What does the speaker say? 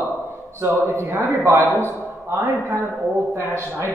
So if you have your Bibles, I'm kind of old-fashioned. I